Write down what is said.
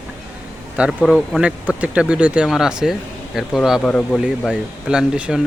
তারপরেও অনেক প্রত্যেকটা ভিডিওতে আমার আছে, এরপরও আবারও বলি ভাই, প্লান্টেশন।